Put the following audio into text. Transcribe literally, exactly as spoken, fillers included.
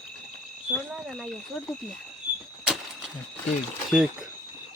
सोड ना नाही, सोड तुपल्या. ठीक.